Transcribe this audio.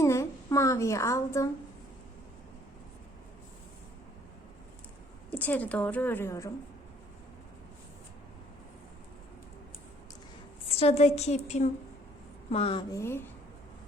Yine maviyi aldım. İçeri doğru örüyorum. Sıradaki ipim mavi.